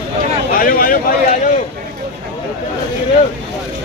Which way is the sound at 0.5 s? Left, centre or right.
Left.